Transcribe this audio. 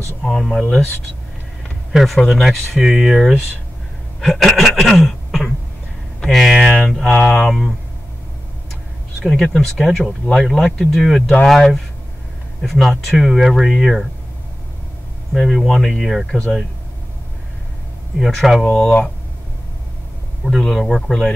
On my list here for the next few years. And just going to get them scheduled. I'd like to do a dive, if not two, every year. Maybe one a year, because I travel a lot or do a little work related.